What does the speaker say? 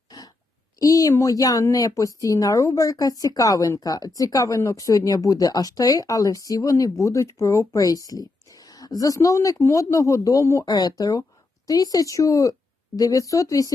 І моя непостійна рубрика «Цікавинка». Цікавинок сьогодні буде аж три, але всі вони будуть про Прислі. Засновник модного дому Етро в 1900.